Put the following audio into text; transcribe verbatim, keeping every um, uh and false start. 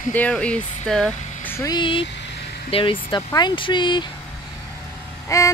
There is the tree, there is the pine tree, and.